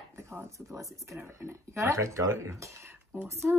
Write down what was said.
The cards, otherwise it's going to ruin it. You got it? Okay, got it. Yeah. Awesome.